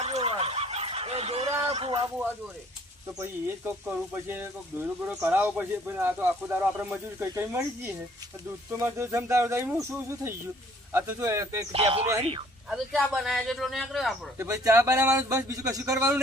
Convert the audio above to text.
જોવાનું. એ જોરા ફુવા ફુવા જોડે. તો પછી એ જ કોક કરવું પડશે, કોક દોયડો બોયડો કરાવવો પડશે. પણ આ તો આખો દાડો આપણે મજૂરી કઈ કઈ મળી જઈએ છે. દૂધ તો મારે જો જમતા આવતા એમાં શું શું થઈ ગયું? આ તો જો એક ટેપુ ને હરી. આ તો ચા બનાવે જેટલો નીકળ્યો આપડે. તે પછી ચા બનાવવાનું, બસ, બીજું કશું કરવાનું.